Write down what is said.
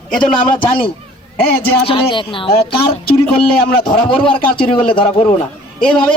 এজন্য আমরা জানি, হ্যাঁ, যে আসলে কার চুরি করলে আমরা ধরা পড়বো আর কার চুরি করলে ধরা পড়বো না। এইভাবে।